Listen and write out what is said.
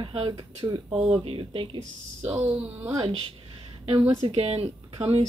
Hug to all of you. Thank you so much. And once again, coming